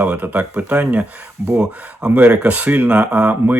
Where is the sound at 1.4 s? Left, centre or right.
Centre.